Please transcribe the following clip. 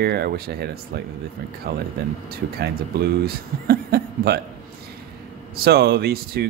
I wish I had a slightly different color than two kinds of blues. But so these two